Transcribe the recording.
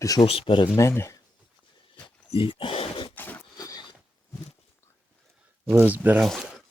Пішов сперед мене і визбирав.